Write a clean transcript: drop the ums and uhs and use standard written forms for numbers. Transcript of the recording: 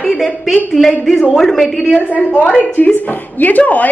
They pick like these old materials. And और एक चीज, ये जो